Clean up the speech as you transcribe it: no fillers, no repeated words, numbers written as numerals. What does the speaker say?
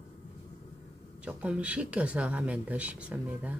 조금 식혀서 하면 더 쉽습니다.